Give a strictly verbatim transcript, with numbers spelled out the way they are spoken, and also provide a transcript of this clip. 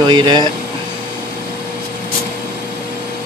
Show you that.